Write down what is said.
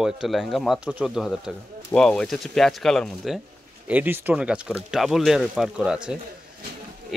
একটা লেহেঙ্গা মাত্র 14,000 টাকা। ওয়াও, এটা হচ্ছে প্যাচ কালার মধ্যে এডি স্টোনের কাজ করা, ডাবল লেয়ারের পার করা আছে।